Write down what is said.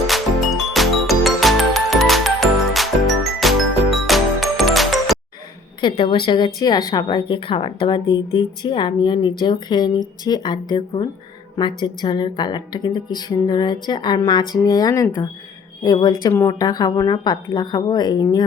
খেতে বসে গেছি আর সবাইকে খাবার দাবার দিয়ে দিচ্ছি, আমিও নিজেও খেয়ে নিচ্ছি। আর দেখুন মাছের ঝোলের কালারটা কিন্তু কি সুন্দর হয়েছে। আর মাছ নিয়ে জানেন তো, এ বলছে মোটা খাবো না পাতলা খাবো, এই নিয়ে।